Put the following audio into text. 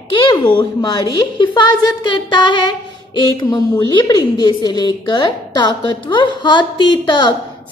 कि वो हमारी हिफाजत करता है। एक मामूली परिंदे से लेकर ताकतवर हाथी तक।